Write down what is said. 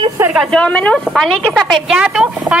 Στους εργαζόμενους, ανήκει στα παιδιά του.